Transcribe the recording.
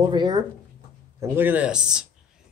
Over here, and look at this.